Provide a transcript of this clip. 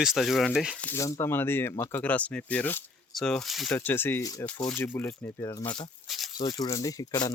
చూపిస్తా చూడండి. ఇదంతా మనది మక్క cross Napier. So ఇటు వచ్చేసి 4G bullet Napier అనమాట. సో చూడండి ఇక్కడ.